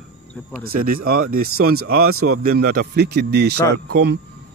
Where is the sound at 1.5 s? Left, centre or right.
Right.